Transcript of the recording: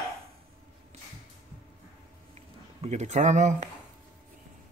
We get the caramel.